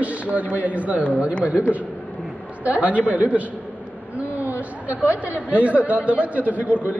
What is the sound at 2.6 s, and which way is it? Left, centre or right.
Speech, right.